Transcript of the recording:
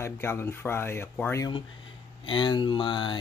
5-gallon fry aquarium and my